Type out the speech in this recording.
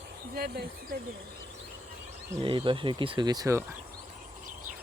এই পাশে কিছু কিছু।